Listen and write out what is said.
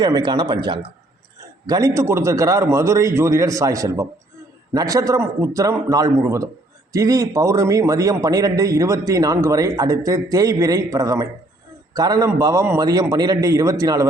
கிழமைக்கான பஞ்சாங்கம் கணித்து கொடுத்திருக்கிறார் மதுரை ஜோதிடர் சாய் செல்வம். நட்சத்திரம் உத்திரம் நாள் முழுவதும். திதி பௌர்ணமி மதியம் 12:24 வரை. அடுத்து தேய்பிறை பிரதமை. கரணம் பவம் மதியம் 12:24.